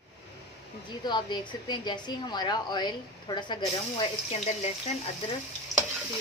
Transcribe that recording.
जी तो आप देख सकते हैं जैसे ही हमारा ऑयल थोड़ा सा गर्म हुआ है, इसके अंदर लहसुन अदरक की।